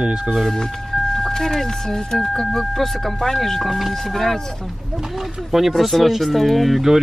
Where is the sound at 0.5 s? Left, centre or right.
Centre.